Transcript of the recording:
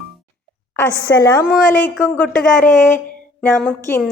അസ്സലാമു അലൈക്കും കൂട്ടുകാരെ, നമുക്കിന്ന്.